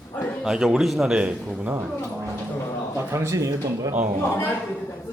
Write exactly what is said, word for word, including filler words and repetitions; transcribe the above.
아, 이게 오리지널의 그거구나. 아, 당신이 했던 거야? 어.